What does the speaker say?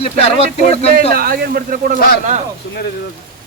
67 ಕಂತು. ಹಾಗೇನ್ ಮಾಡ್ತೀರಾ? ಕೊಡಲ್ಲ. ಸುಮ್ಮನೆ.